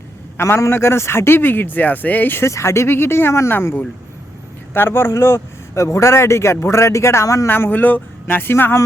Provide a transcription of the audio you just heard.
আমার মনে করেন সার্টিফিকেট যে আছে, এই সার্টিফিকেটেই আমার নাম ভুল। তারপর হলো voter ID card, voter ID card আমার নাম হলো নাসিম।